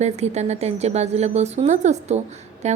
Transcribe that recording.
अभ्यास घेताना त्यांच्या बाजूला बसूनच असतो. त्या.